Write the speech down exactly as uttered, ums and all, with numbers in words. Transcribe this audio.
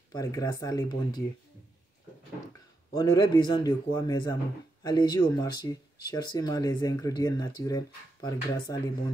Par grâce à le bon Dieu. On aurait besoin de quoi, mes amours? Allez-y au marché, cherchez-moi les ingrédients naturels par grâce à le bon.